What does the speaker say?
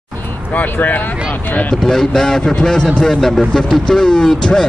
Come on, Trent. At the plate now for Pleasanton, number 53, Trent.